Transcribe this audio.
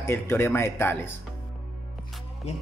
El teorema de Tales. Bien.